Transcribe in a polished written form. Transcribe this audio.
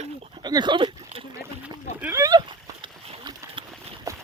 เอาไงเข้าไป ไปทางไหนไปทางนู้นบ่